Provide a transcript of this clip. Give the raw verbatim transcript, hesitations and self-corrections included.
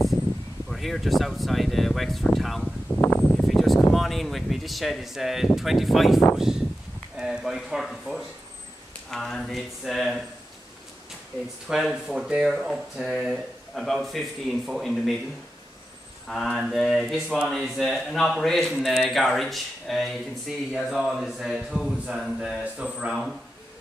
We're here just outside uh, Wexford town. If you just come on in with me, this shed is uh, twenty-five foot uh, by thirty foot, and it's, um, it's twelve foot there up to about fifteen foot in the middle. And uh, this one is uh, an operating uh, garage. Uh, you can see he has all his uh, tools and uh, stuff around.